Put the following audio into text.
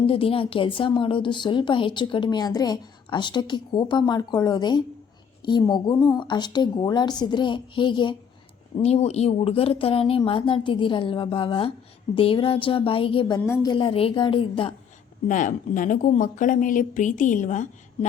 ಒಂದು ದಿನ ಕೆಲಸ ಮಾಡೋದು ಸ್ವಲ್ಪ ಹೆಚ್ಚು ಕಡಿಮೆ ಆದರೆ ಅಷ್ಟಕ್ಕೆ ಕೋಪ ಮಾಡ್ಕೊಳ್ಳೋದೇ? ಈ ಮಗುನೂ ಅಷ್ಟೇ ಗೋಳಾಡಿಸಿದ್ರೆ ಹೇಗೆ? ನೀವು ಈ ಹುಡುಗರ ಥರನೇ ಮಾತನಾಡ್ತಿದ್ದೀರಲ್ವ ಭಾವ? ದೇವರಾಜ ಬಾಯಿಗೆ ಬಂದಂಗೆಲ್ಲ ರೇಗಾಡಿದ್ದ. ನನಗೂ ಮಕ್ಕಳ ಮೇಲೆ ಪ್ರೀತಿ ಇಲ್ವಾ?